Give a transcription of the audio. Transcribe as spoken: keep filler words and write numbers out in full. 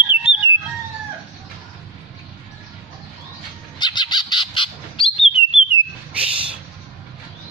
(no speech)